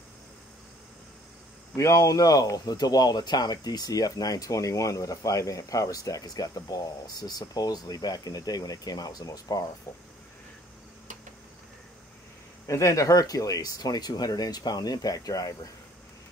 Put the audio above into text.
We all know the DeWalt Atomic DCF 921 with a 5 amp power stack has got the balls. This supposedly back in the day when it came out was the most powerful. And then the Hercules 2200 inch pound impact driver.